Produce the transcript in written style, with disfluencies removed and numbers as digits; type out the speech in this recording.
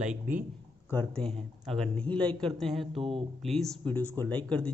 Like भी करते हैं। अगर नहीं लाइक करते हैं तो प्लीज़ वीडियोस को लाइक कर दीजिए।